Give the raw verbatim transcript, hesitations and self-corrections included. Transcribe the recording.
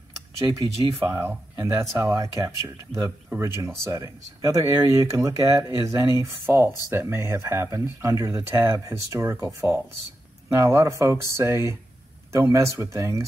J P G file, and that's how I captured the original settings. The other area you can look at is any faults that may have happened under the tab Historical Faults. Now, a lot of folks say, don't mess with things.